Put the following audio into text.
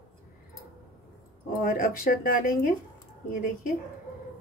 और अक्षत डालेंगे। ये देखिए।